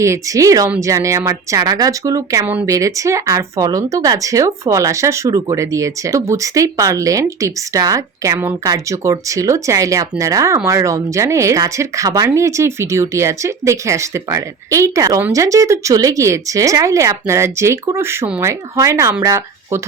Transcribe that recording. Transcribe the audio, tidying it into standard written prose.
দিয়েছি রমজানে আমার চারা গাছগুলো কেমন বেড়েছে, আর ফলন্ত গাছেও ফল আসা শুরু করে দিয়েছে। তো বুঝতেই পারলেন টিপসটা কেমন কার্যকর ছিল। চাইলে আপনারা আমার রমজানের গাছের খাবার নিয়ে যে ভিডিওটি আছে দেখে আসতে পারেন। এইটা রমজান যেহেতু চলে গিয়েছে, চাইলে আপনারা যে কোনো সময় হয় না আমরা কোথাও।